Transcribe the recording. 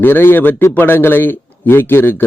நிறைய வெற்றி படங்களை இயக்கியிருக்கிறார்.